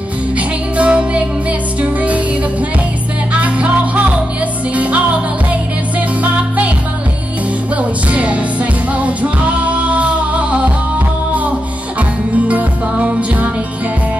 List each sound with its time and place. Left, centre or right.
0.4 s music: right
3.3 s music: right
7.7 s music: right
12.4 s music: right